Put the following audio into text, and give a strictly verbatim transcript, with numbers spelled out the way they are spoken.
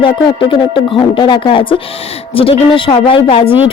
দেখো একটা এখানে একটা ঘন্টা রাখা আছে, যেটা কিনা সবাই বাজিয়ে।